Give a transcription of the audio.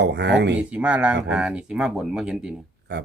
หางนี่ หกนี่สิมาล่าง ครับผม หานี่สิมาบน บ่เห็นตินี่ ครับ